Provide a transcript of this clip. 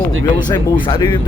વ્યવસાય બહુ સારી રીતે.